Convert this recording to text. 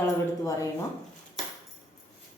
அளவு எடுத்து வரையணும்.